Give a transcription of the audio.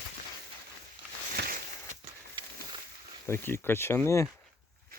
Такі качани.